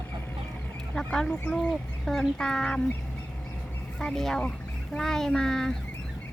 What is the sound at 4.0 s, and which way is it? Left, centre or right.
Speech, centre.